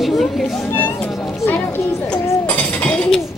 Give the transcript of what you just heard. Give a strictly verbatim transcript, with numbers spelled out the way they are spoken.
I don't either.